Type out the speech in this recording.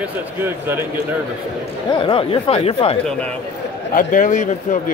Guess that's good because I didn't get nervous. Yeah, no, you're fine. You're fine. Until now. I barely even filmed you.